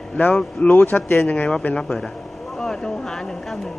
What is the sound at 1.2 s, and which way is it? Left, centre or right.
Speech, left.